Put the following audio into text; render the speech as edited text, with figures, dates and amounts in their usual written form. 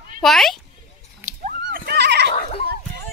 Why?